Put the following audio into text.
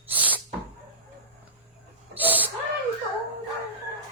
Dito.